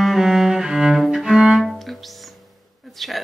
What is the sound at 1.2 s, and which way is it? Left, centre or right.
Cello, centre.